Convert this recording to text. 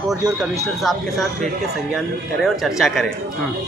और कमिश्नर साहब के साथ बैठ के संज्ञान करें और चर्चा करें।